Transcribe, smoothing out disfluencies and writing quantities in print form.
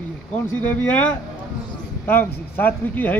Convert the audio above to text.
है। कौन सी देवी है? तामसी। सात्विकी है।